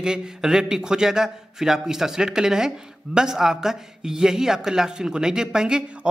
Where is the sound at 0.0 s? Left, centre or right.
Centre.